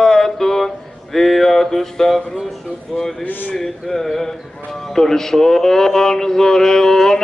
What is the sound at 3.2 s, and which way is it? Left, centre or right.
Speech, left.